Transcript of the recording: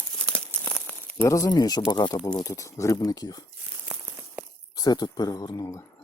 Я розумію, що багато було тут грибників. Все тут перегорнули.